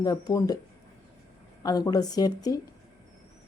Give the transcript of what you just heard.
இந்த பூண்டு அது கூட சேர்த்து.